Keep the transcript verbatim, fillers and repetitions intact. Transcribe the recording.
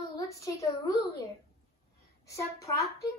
Let's take a rule here. Subtracting.